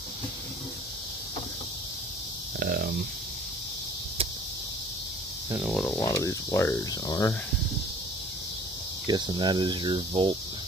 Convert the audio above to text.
I don't know what a lot of these wires are. Guessing that is your volt.